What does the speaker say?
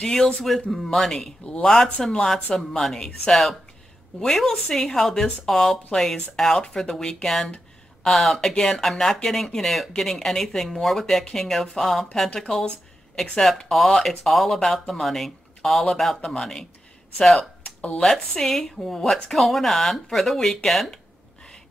Deals with money, lots and lots of money. So we will see how this all plays out for the weekend. Again, I'm not getting anything more with that King of Pentacles, except it's all about the money, all about the money. So let's see what's going on for the weekend.